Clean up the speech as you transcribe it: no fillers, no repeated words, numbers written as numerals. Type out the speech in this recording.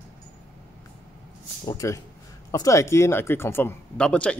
Okay. After I key in, I click confirm. Double check.